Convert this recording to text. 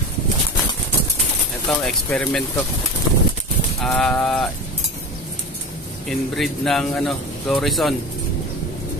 Ito, eksperimento. Inbreed ng ano, Florizoone.